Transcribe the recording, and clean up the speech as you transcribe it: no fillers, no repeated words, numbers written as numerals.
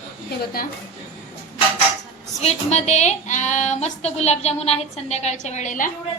हे बघा, स्वीटमध्ये मस्त गुलाबजामुन आहेत संध्याकाळच्या वेळेला.